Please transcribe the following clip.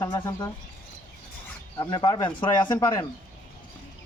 সামনে আসেন তো। আপনি পারবেন? সূরা ইয়াসিন পারেন?